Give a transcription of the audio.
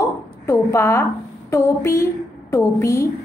टोपा, टोपी, टोपी।